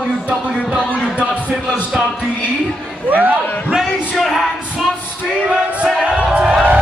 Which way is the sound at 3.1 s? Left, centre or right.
Right.